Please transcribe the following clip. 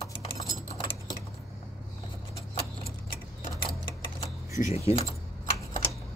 Şu şekil.